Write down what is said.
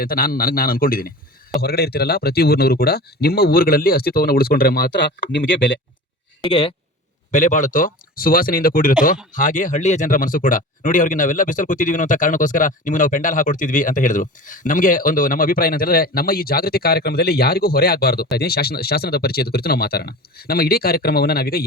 ಅಂತ ನಾನು ಅನ್ಕೊಂಡಿದ್ದೀನಿ. ಹೊರಗಡೆ ಇರ್ತಿರಲ್ಲ, ಪ್ರತಿ ಊರಿನವರು ಕೂಡ ನಿಮ್ಮ ಊರುಗಳಲ್ಲಿ ಅಸ್ತಿತ್ವವನ್ನು ಉಳಿಸ್ಕೊಂಡ್ರೆ ಮಾತ್ರ ನಿಮಗೆ ಬೆಲೆ. ಹೇಗೆ ಬೆಲೆ ಬಾಳುತ್ತೋ, ಸುವಾಸನೆಯಿಂದ ಕೂಡಿರುತ್ತೋ, ಹಾಗೆ ಹಳ್ಳಿಯ ಜನರ ಮನಸ್ಸು ಕೂಡ. ನೋಡಿ, ಅವ್ರಿಗೆ ನಾವೆಲ್ಲ ಬಿಸಿಲು ಕೂತಿದೀವಿ ಅನ್ನೋ ಕಾರಣಕ್ಕೋಸ್ಕರ ನಿಮ್ಗೆ ನಾವು ಪೆಂಡಾಲ್ ಹಾಕೊಡ್ತಿದ್ವಿ ಅಂತ ಹೇಳಿದ್ರು. ನಮಗೆ ಒಂದು ನಮ್ಮ ಅಭಿಪ್ರಾಯ ಏನಂತ ಹೇಳಿದ್ರೆ, ನಮ್ಮ ಈ ಜಾಗೃತಿ ಕಾರ್ಯಕ್ರಮದಲ್ಲಿ ಯಾರಿಗೂ ಹೊರೆ ಆಗಬಾರ್ದು. ಶಾಸನದ ಪರಿಚಯದ ಕುರಿತು ನಾವು ಮಾತಾಡೋಣ. ನಮ್ಮ ಇಡೀ ಕಾರ್ಯಕ್ರಮವನ್ನು ನಾವೀಗ.